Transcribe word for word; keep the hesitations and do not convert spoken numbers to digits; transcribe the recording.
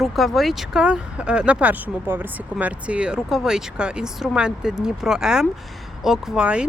Рукавичка е, на першому поверсі комерції. Рукавичка, інструменти Дніпро М, Оквайн.